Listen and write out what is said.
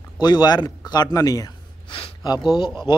कोई वायर काटना नहीं है आपको।